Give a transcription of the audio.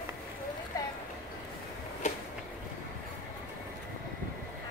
ดูนี่เต็ม